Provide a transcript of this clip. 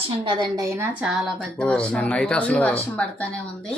వర్షం కదండి, అయినా చాలా పెద్ద వర్షం. నిన్నైతే అసలు వర్షం పడతానే ఉంది.